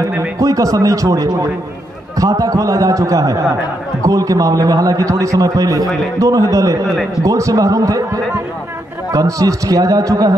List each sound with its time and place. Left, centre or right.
0.4 s a man's voice: right